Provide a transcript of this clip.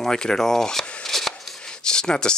Like it at all. It's just not the